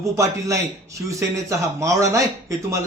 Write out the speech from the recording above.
पाटील नाही, शिवसेनेचा हा मावळा नाही, हे तुम्हाला.